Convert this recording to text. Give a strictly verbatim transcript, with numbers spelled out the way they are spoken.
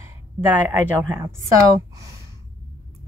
that I, I don't have. So.